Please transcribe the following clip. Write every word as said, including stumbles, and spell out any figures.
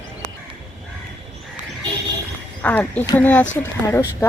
আর এখানে আছে ঢ্যাঁড়স গাছ।